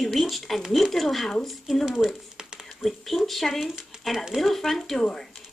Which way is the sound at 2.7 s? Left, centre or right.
Centre.